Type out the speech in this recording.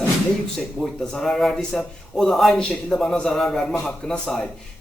Ne yüksek boyutta zarar verdiysem o da aynı şekilde bana zarar verme hakkına sahip.